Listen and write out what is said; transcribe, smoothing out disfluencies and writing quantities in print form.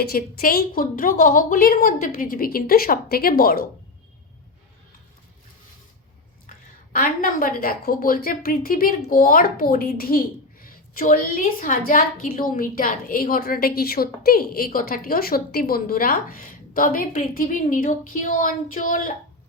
সেই ক্ষুদ্র গ্রহগুলির মধ্যে পৃথিবী কিন্তু সব থেকে বড়। 8 নম্বরে দেখো বলছে পৃথিবীর গড় পরিধি 40,000 কিলোমিটার। এই ঘটনাটা কি সত্যি? এই কথাটিও সত্যি বন্ধুরা। তবে পৃথিবীর নিরক্ষীয় অঞ্চল